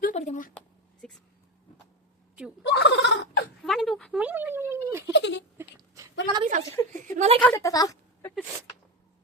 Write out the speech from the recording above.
दोन पडते मला. 6, 2, 1, 2. पण मला बी खाऊ, मलाही खाऊ शकता साप.